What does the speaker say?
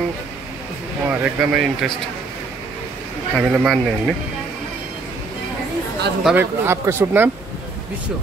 उहाँहरू एकदमै इन्ट्रेस्ट हामीलाई मान्ने हुने। तपाईँको आपको शुभ नाम? विश्व।